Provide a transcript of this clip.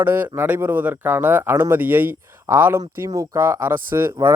நடைபெறுவதற்கான அனுமதியை ஆளும் திமுக அரசு.